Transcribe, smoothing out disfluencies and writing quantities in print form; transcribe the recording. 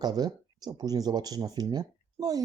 Kawy, co później zobaczysz na filmie. No i